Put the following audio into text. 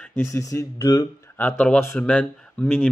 Nécessite 2 à 3 semaines minimum.